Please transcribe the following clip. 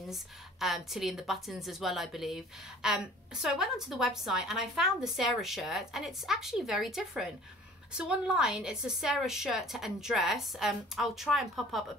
Tilly and the Buttons as well, I believe. So I went onto the website and I found the Sarah shirt, and it's actually very different. So online, it's a Sarah shirt and dress. I'll try and pop up a